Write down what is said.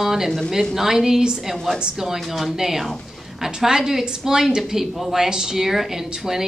In the mid-90s and what's going on now. I tried to explain to people last year in